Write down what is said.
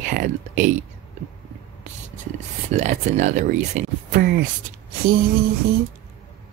Had a... That's another reason. First. Hee hee hee.